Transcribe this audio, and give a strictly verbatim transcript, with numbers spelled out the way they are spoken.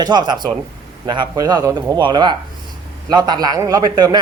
ชอบสับสนนะครับคนจะชอบสับสนแต่ผมบอกเลยว่า เราตัดหลังเราไปเติมหน้า